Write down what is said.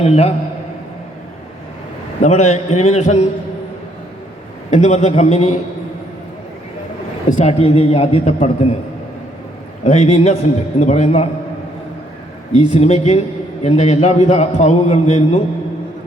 അല്ല, നമ്മുടെ എലിമിനേഷൻ എന്ന് പറഞ്ഞ കമ്പനി സ്റ്റാർട്ട് ചെയ്ത ഈ ആദ്യത്തെ പടത്തിന്, അതായത് ഇന്നസെന്റ് എന്ന് പറയുന്ന ഈ സിനിമയ്ക്ക് എന്റെ എല്ലാവിധ ഭാവുകങ്ങളും നേരുന്നു.